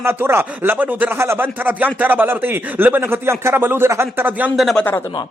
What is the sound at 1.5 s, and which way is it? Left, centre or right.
A man's voice, right.